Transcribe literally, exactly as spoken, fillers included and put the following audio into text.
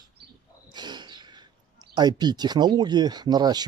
ай пи-технологии, наращивание.